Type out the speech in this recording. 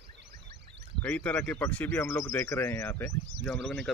कई तरह के पक्षी भी हम लोग देख रहे हैं यहाँ पे, जो हम लोगों ने।